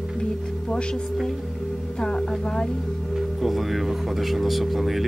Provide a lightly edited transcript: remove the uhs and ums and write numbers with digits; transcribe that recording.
Від пошестей та аварій. Коли виходиш у насуплений.